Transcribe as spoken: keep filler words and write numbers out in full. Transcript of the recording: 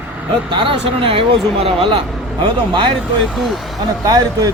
હવે તારા શરણે આવ્યો છું મારા વાલા. હવે તો માર તોય તું અને તાર તોય.